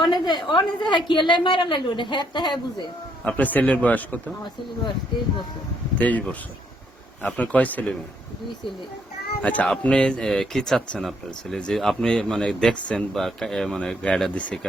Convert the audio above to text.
অনে যে হ্যাঁ কি এলাই মাইরা লাইলো, হ্যাঁ তো হ্যাঁ বুঝে। আপনার ছেলের বয়স কত? আমার ছেলের বয়স 23 বছর। 23 বছর। আপনার কয় ছেলে মেয়ে? দুই ছেলে। আচ্ছা, আপনি কি চাচ্ছেন আপনার ছেলে যে আপনি মানে দেখছেন বা মানে গাড়িটা দিছে?